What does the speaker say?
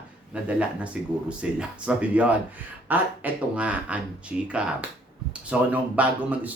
Nadala na siguro sila. So, yon. At eto nga, ang chika. So, nung bago mag